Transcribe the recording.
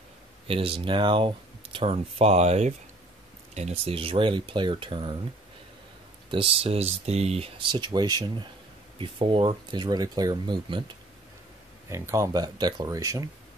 It is now turn 5, and it's the Israeli player turn. This is the situation before the Israeli player movement and combat declaration.